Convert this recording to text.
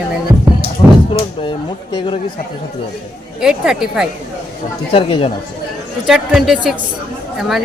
আপোনাৰ স্কুলত মুঠ কেইগৰাকী ছাত্ৰ ছাত্ৰী আছে? 835। টিচাৰ কেইজন আছে? টিচাৰ 26 আমাৰ।